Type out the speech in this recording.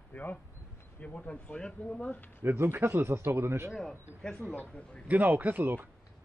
Ja, hier wurde dann Feuer drin gemacht. Ja, so ein Kessel ist das doch, oder nicht? Ja, ein Kessellok. Genau, Kessellok.